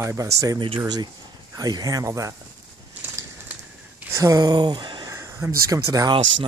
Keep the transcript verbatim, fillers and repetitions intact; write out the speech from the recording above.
By the state of New Jersey, how you handle that. So I'm just coming to the house and